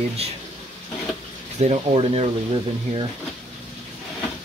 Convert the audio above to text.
Because they don't ordinarily live in here.